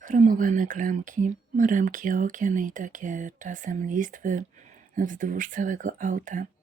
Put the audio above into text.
Chromowane klamki, ramki okien i takie czasem listwy wzdłuż całego auta.